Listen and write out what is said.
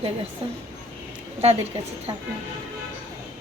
গেছে, দাদির কাছে থাকে।